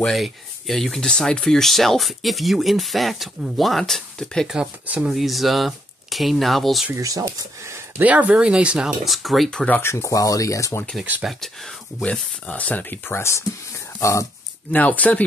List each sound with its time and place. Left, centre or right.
0.0 s speech: centre
4.8 s speech: right
5.1 s speech: centre
7.0 s speech: right
8.0 s speech: right; by 9.5 s centre
9.8 s speech: left
10.0 s speech: left
11.2 s speech: centre
12.1 s speech: left
13.0 s speech: left
14.7 s speech: left